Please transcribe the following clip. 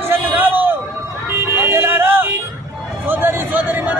రావు. ప్రజలారా, సోదరి సోదరి.